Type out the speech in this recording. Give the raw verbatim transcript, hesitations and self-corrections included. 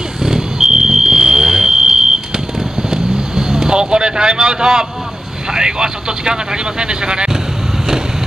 ここでタイムアウト。最後はちょっと時間が足りませんでしたかね。